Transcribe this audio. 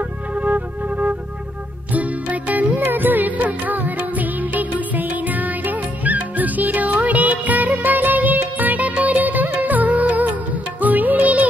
ഉപ്പ തന്ന ദുൽഫുഖാറുമേന്തി ഹുസൈനാര് ഉശിരോടെ കർബലയിൽ പടപൊരുതുന്നു. ഉള്ളിലെ.